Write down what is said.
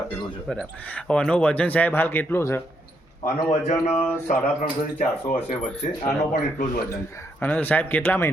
આપેલો છે. બરાબર. હવે આનો વજન સાહેબ હાલ કેટલો છે? આનો વજન 350થી 400 હશે વચ્ચે. આનો પણ એટલો જ વજન છે. અને સાહેબ, કેટલા મહિના?